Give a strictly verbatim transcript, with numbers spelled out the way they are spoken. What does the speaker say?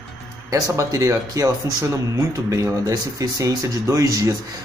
Essa bateria aqui, ela funciona muito bem, ela dá essa eficiência de dois dias.